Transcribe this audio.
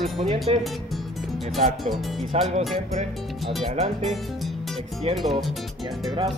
Correspondiente. Exacto. Y salgo siempre hacia adelante, extiendo mi antebrazo.